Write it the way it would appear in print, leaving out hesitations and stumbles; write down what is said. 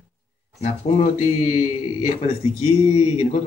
Να πούμε ότι οι εκπαιδευτικοί, γενικότερα.